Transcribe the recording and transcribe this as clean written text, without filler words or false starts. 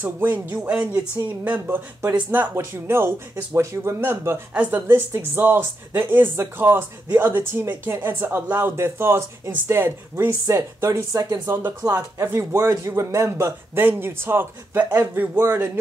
To win, you and your team member. But it's not what you know, it's what you remember. As the list exhausts, there is the cost. The other teammate can't answer aloud their thoughts. Instead, reset, 30 seconds on the clock. Every word you remember, then you talk. For every word, a new